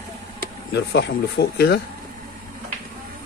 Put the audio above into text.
نرفعهم لفوق كده.